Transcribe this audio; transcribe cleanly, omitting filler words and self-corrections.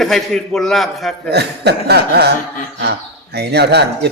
ให้ถืกบนล่างคักเลย ให้แนวทาง